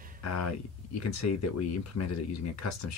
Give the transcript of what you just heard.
You can see that we implemented it using a custom